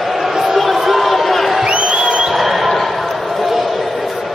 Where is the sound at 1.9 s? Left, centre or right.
Right.